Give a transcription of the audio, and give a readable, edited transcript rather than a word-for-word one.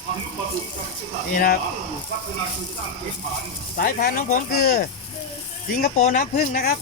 นี่นะครับ สายพันธุ์ของผมคือ สิงคโปร์น้ำผึ้งนะครับ